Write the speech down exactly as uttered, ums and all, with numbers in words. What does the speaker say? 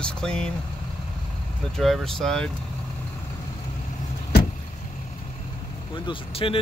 Is clean on the driver's side. Windows are tinted.